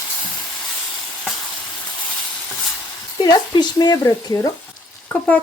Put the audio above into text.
Biraz pişmeye bırakıyorum. Kapağı